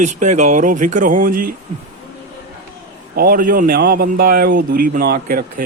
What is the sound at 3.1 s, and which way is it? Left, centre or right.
Speech, right.